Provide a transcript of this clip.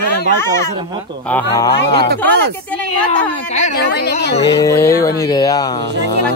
En bike, va a ser en moto. Ajá. Todos los que tienen moto van a Sí, buena idea. Ajá.